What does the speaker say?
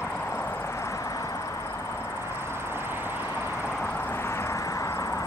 (no speech)